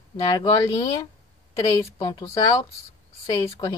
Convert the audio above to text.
Na argolinha, 3 pontos altos, 6 correntes.